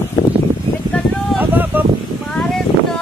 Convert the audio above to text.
ए कल्लू। अब मारे तो।